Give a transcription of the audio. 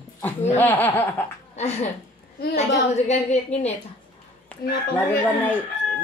Taga mo juga kinit. Laro ba na.